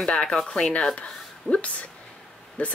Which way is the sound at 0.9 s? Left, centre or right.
Left.